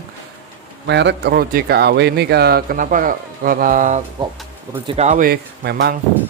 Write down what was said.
Merek Rucika AW ini kenapa? Karena kok Rucika AW memang